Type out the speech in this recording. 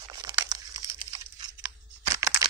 (no speech)